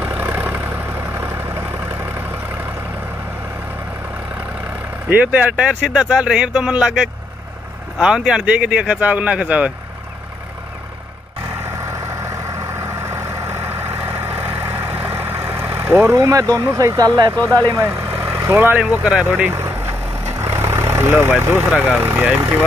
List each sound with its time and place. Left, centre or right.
0.0 s vehicle: right
5.1 s speech: right
11.6 s vehicle: right
16.2 s speech: right
17.7 s vehicle: right
18.5 s speech: right
18.8 s speech: centre
19.5 s vehicle: right
22.0 s speech: right